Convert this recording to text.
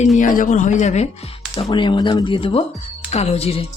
নেওয়া যখন হয়ে যাবে তখন এর মধ্যে আমি দিয়ে দেবো কালো জিরে।